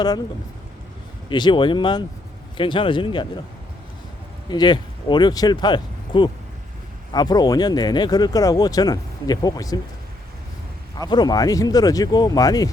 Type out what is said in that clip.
라는 겁니다. 25년만 괜찮아지는 게 아니라 이제 5, 6, 7, 8, 9 앞으로 5년 내내 그럴 거라고 저는 이제 보고 있습니다. 앞으로 많이 힘들어지고 많이.